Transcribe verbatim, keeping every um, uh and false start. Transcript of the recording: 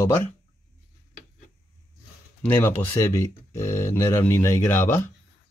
Dobar. Nema po sebi e, neravnina i graba.